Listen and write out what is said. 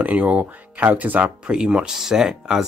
And your characters are pretty much set, as